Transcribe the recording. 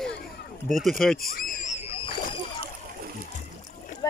Болтыхайтесь.